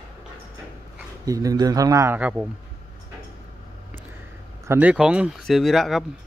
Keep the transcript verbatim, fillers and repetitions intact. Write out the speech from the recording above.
อีกหนึ่งเดือนข้างหน้านะครับผม คันนี้ของเสียวีระครับ